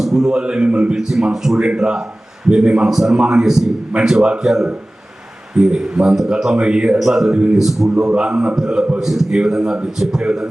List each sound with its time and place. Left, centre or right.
0.0 s speech: centre